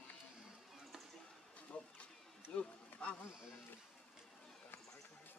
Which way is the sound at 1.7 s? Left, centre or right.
Left.